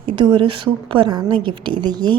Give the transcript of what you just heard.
இது ஒரு சூப்பரான கிஃப்ட். இதை ஏன்